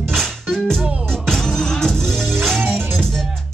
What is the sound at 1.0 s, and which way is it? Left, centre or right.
Music, centre.